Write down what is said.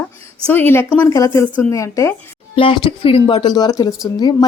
So ఈ లెక్క మనకు ఎలా తెలుస్తుంది అంటే plastic feeding bottle ద్వారా తెలుస్తుంది.